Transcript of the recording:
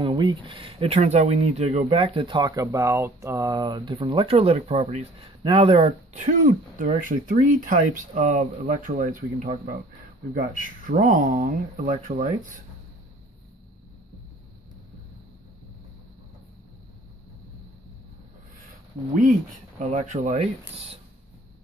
And weak. It turns out we need to go back to talk about different electrolytic properties. Now there are actually three types of electrolytes we can talk about. We've got strong electrolytes, weak electrolytes,